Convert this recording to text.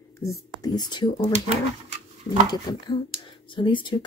These two over here, let me get them out. So these two